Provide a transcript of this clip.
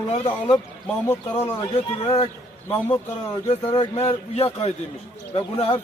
Onları da alıp Mahmut Karalar'a götürerek, Mahmut Karalar'a göstererek meğer üye kaydıymış. Ve bunu hep